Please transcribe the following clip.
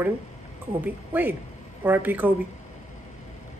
Kobe, Wade. R.I.P. Kobe.